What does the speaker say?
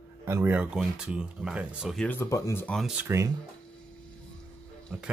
And we are going to map. So here's the buttons on screen. Okay.